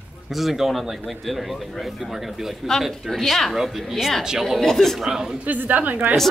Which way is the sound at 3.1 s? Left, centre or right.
Centre.